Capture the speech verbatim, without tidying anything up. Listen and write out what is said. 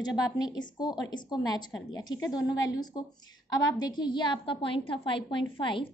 जब आपने इसको और इसको मैच कर दिया, ठीक है, दोनों वैल्यूज़ को। अब आप देखिए ये आपका पॉइंट था five point five.